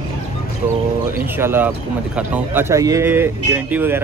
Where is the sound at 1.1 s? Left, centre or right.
Centre.